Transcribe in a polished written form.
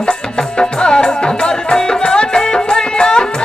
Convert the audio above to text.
مار زبر دیوانی تھئی آں۔